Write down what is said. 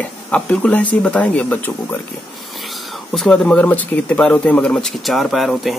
आप बिल्कुल ऐसे ही बताएंगे बच्चों को करके। उसके बाद मगरमच्छ के कितने पैर होते हैं? मगरमच्छ के 4 पैर होते हैं।